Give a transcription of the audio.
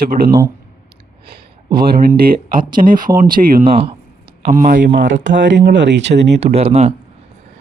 പ്പെടുന്നു. വരുണിന്റെ അച്ഛനെ ഫോൺ ചെയ്യുന്ന അമ്മായിമാർ കാര്യങ്ങൾ അറിയിച്ചതിനെ തുടർന്ന്.